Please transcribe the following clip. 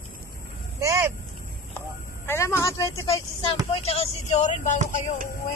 Leb! Kailan maka 25 si Sampoy tsaka si Jorin bago kayo uuwi.